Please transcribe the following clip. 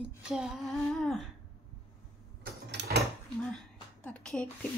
จ้า มาตัดเค้กพี่